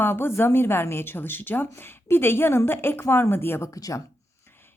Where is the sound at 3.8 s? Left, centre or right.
Left.